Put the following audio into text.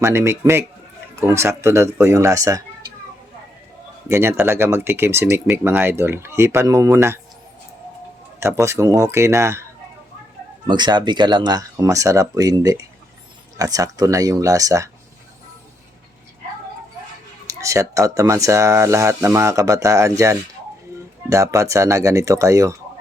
Ni Mikmik kung sakto na po yung lasa. Ganyan talaga magtikim si Mikmik, mga idol. Hipan mo muna. Tapos kung okay na, magsabi ka lang ha kung masarap o hindi. At sakto na yung lasa. Shout out naman sa lahat ng mga kabataan dyan. Dapat sana ganito kayo.